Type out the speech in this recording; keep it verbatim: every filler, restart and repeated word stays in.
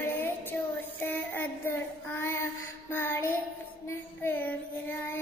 बड़े जोर से अंदर आया, भारी उसने पेड़ गिराया।